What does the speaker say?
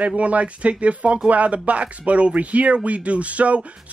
Everyone likes to take their Funko out of the box, but over here we do so.